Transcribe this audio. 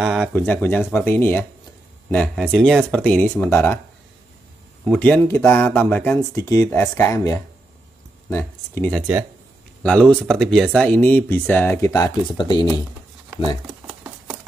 Goncang-goncang seperti ini ya. Nah, hasilnya seperti ini sementara. Kemudian kita tambahkan sedikit SKM ya. Nah, segini saja. Lalu seperti biasa ini bisa kita aduk seperti ini. Nah.